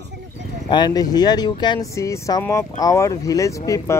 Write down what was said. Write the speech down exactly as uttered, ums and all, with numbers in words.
And here you can see some of our village people.